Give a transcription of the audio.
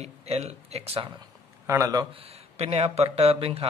L X ആണ്, ആണല്ലോ. പിന്നെ ആ പെർട്ടർബിംഗ്.